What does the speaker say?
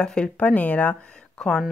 La felpa nera con